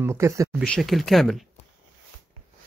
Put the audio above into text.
المكثف بشكل كامل.